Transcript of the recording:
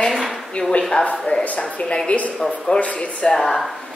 You will have something like this. Of course, it's a